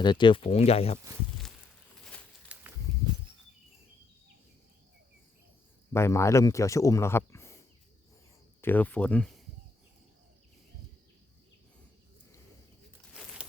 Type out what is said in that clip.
จะเจอฝูงใหญ่ครับ ใบไม้เริ่มเขียวชอุ่มแล้วครับ เจอฝน